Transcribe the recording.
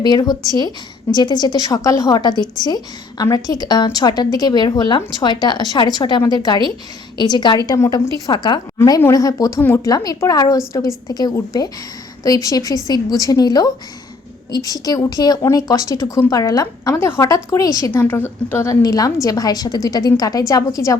বের হচ্ছি, যেতে যেতে সকাল হওয়াটা দেখছি। আমরা ঠিক 6টার দিকে বের হলাম, 6টা 6:30 আমাদের গাড়ি। এই যে গাড়িটা মোটামুটি ফাঁকা, আমরাই মনে হয় প্রথম উঠলাম, এরপর আরও স্টপেজ থেকে উঠবে। তো ইপসি ইপসি সিট বুঝে নিল। ইপসিকে উঠিয়ে অনেক কষ্টে একটু ঘুম পাড়ালাম। আমাদের হঠাৎ করে এই সিদ্ধান্তটা নিলাম যে ভাইয়ের সাথে 2টা দিন কাটাই, যাবো কি যাব।